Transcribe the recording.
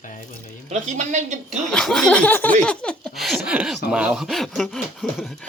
แต่เปิ้นก็ยัง แล้วขี้มันนั่งจะคืออย่างกูนี่ เฮ้ย มา